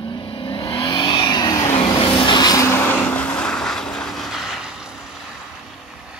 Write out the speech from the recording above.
(no speech)